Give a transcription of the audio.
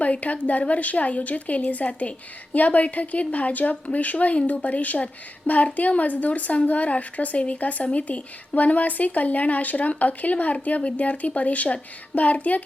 बैठक दरवर्षी आयोजित केली जाते. या बैठकीत भाजप, विश्व हिंदू परिषद, भारतीय मजदूर संघ, राष्ट्रसेविका समिती, वनवासी कल्याण आश्रम, अखिल भारतीय विद्यार्थी परिषद, भारतीय.